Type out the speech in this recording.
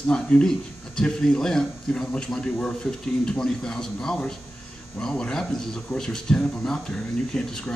Not unique. A Tiffany lamp, which might be worth $15,000, $20,000. Well, what happens is, of course, there's 10 of them out there, and you can't describe.